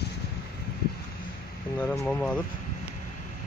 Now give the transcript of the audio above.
Bunlara mama alıp.